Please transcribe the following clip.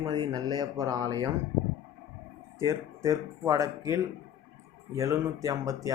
நெல்லையப்பர் ஆலயம் தெற்கு வடக்கில் 756.